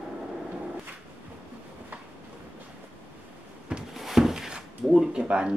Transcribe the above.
뭐 이렇게 많이.